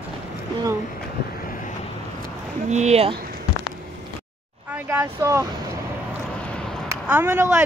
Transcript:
Yeah. Alright guys, so I'm gonna let